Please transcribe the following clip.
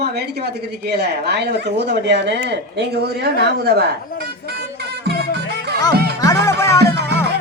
வேடிக்கை பார்த்துக்கிட்டு இருக்கீங்களே, வாயில வச்சு ஊத வேண்டியானு. நீங்க ஊதுறியா நான் ஊதவா? நடுவுல போய் ஆடணும்.